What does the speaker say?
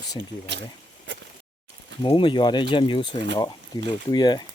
အဆင်ပြေပါတယ်မိုးမရွာတဲ့ရက်မျိုးဆိုရင်တော့ဒီလိုသူ့ရဲ့